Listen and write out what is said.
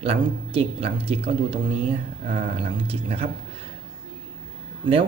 หลังจิกหลังจิกก็ดูตรงนี้หลังจิกนะครับ แล้ว